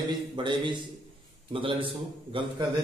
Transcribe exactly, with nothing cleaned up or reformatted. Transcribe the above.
भी बड़े भी मतलब इसको गलत कर देते।